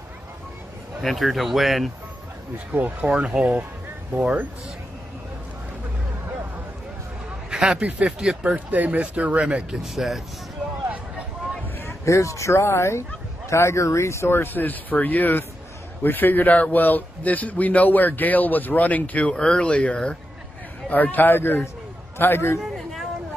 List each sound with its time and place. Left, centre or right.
1.0 s speech: centre
2.7 s speech: right
7.5 s speech: centre
9.8 s speech: centre
11.8 s a man's voice: left
22.6 s a sound: centre